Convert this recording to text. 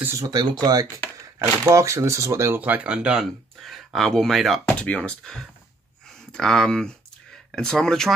This is what they look like out of the box, and this is what they look like undone. Well, made up, to be honest. And so I'm going to try